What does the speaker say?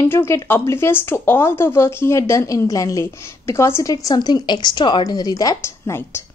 Andrew get oblivious to all the work he had done in Blanley because he did something extraordinary that night.